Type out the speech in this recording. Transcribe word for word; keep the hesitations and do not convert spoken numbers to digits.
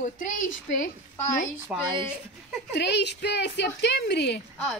treisprezece, paisprezece, treisprezece septembrie. A,